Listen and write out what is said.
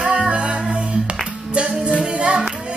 Doesn't do me that way.